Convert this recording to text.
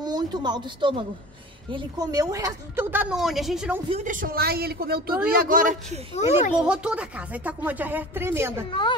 Muito mal do estômago. Ele comeu o resto do teu Danone. A gente não viu e deixou lá e ele comeu tudo. E agora ele borrou toda a casa. Ele tá com uma diarreia tremenda.